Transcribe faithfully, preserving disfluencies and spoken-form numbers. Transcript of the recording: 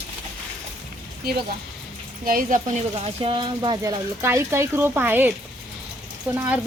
हे बघा गाईज, आपण हे बघा अशा भाज्या लावल्या. काही काही रोप आहेत पण अर्ध.